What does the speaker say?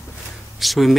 So we